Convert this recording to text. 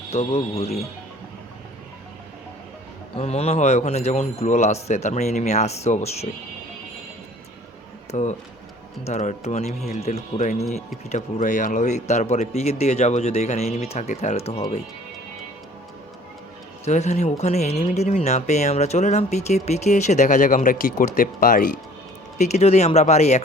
তবুও ঘুরি। আমার মনে হয় ওখানে যখন গ্লোল আসছে তার মানে এনিমি আসছে অবশ্যই। তো দাঁড়াও একটুখানি হেল টেল পুরাই নিয়ে, ইপিটা পুরাই আলোই, তারপরে পিকের দিকে যাবো। যদি এখানে এনিমি থাকে তাহলে তো হবেই। তো এখানে ওখানে এনিমি টেনিমি না পেয়ে আমরা চলে এলাম পিকে। পিকে এসে দেখা যাক আমরা কি করতে পারি। পিকে যদি আমরা পারি।